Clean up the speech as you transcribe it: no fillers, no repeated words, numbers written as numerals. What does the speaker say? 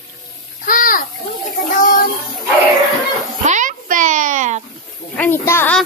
Kha, ka dawn. Perfect. Ani ta a.